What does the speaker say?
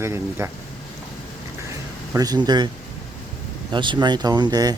됩니다. 어르신들 날씨 많이 더운데.